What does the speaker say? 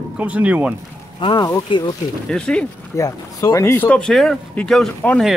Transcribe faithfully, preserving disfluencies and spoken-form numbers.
Comes a new one. Ah, okay, okay. You see? Yeah. So so, When he stops here, he goes on here.